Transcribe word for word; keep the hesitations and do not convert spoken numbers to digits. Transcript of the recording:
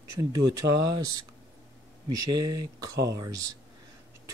چون دوتاست می‌شه cars.